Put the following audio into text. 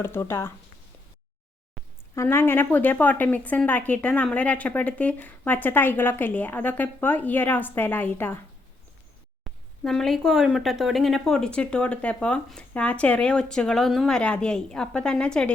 കൊടുത്തു കേട്ടോ. അന്ന് അങ്ങനെ പുതിയ പോട്ടി മിക്സ് ഉണ്ടാക്കിയിട്ട് നമ്മൾ രക്ഷപ്പെടുത്തി വച്ച തൈകളൊക്കെ ഇല്ലേ, അതൊക്കെ ഇപ്പോൾ ഈ ഒരു അവസ്ഥയിലായിട്ടാ. നമ്മൾ ഈ കോഴിമുട്ടത്തോട് ഇങ്ങനെ പൊടിച്ചിട്ട് കൊടുത്തപ്പോൾ ആ ചെറിയ ഒച്ചുകളൊന്നും വരാതെയായി. അപ്പോൾ തന്നെ ചെടി.